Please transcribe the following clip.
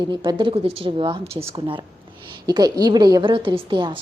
పెద్దలు కుదిర్చిన వివాహం చేసుకున్నారు. ఇక ఈవిడ ఎవరో తెలిస్తే.